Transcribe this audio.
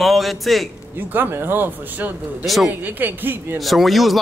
Long it take, you coming home for sure, dude. They can't keep you in So when you was